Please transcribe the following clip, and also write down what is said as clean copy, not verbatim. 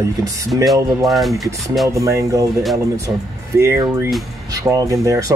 You can smell the lime, you can smell the mango. The elements are very strong in there. So